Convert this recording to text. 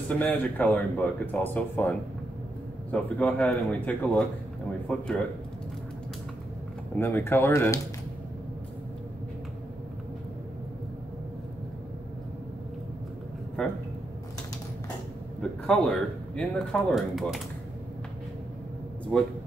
A magic coloring book, it's also fun. So if we go ahead and we take a look and we flip through it, and then we color it in. Okay. The color in the coloring book is what